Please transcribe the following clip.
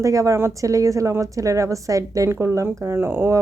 থেকে আবার আমার ছেলে গেছিলো, আমার ছেলের আবার সাইড লাইন করলাম, কারণ ও।